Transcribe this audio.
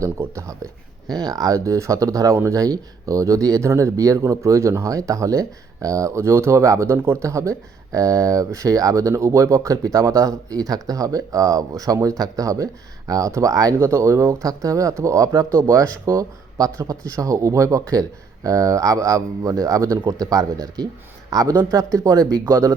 করতে হবে। হ্যাঁ, আর 17 ধারা অনুযায়ী যদি এ ধরনের বিয়ের কোনো প্রয়োজন হয় তাহলে যৌথভাবে আবেদন করতে হবে। সেই আবেদনে উভয় পক্ষের পিতামাতা থাকতে হবে, সম্মতি থাকতে হবে, অথবা আইনগত অভিভাবক থাকতে হবে, অথবা অপ্রাপ্ত বয়স্ক পাত্রপাত্রী সহ উভয় পক্ষের মানে আবেদন করতে পারবেন আর কি। আবেদন প্রাপ্তির পরে বিজ্ঞ আদালত।